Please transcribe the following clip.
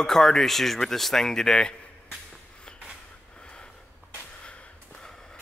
Card issues with this thing today.